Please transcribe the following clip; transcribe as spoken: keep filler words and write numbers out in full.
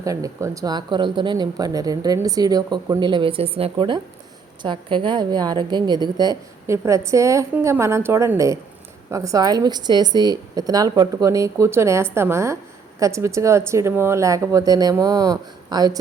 కొంచెం ఆకుకూరలతోనే నింపండి. రెండు రెండు సీడ్ ఒక్కొక్క కుండీలో వేసేసినా కూడా చక్కగా అవి ఆరోగ్యంగా ఎదుగుతాయి. మీరు ప్రత్యేకంగా మనం చూడండి, ఒక సాయిల్ మిక్స్ చేసి విత్తనాలు పట్టుకొని కూర్చొని వేస్తామా, కచ్చిపిచ్చిగా వచ్చేయడమో లేకపోతేనేమో అవి.